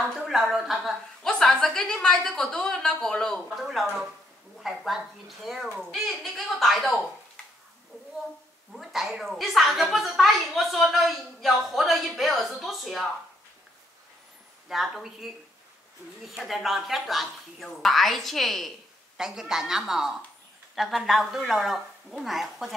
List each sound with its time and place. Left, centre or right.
0.0 s a sound: centre
0.4 s a woman's voice: centre
8.7 s a woman's voice: centre
14.7 s a woman's voice: centre